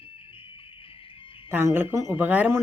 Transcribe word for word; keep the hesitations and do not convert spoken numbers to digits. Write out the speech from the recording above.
താങ്കൾക്കും ഉപകാരമുണ്ട്.